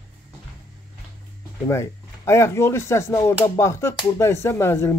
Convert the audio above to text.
Demək, ayaq yolu hissəsinə orada baxdıq. Burada isə mənzilimiz.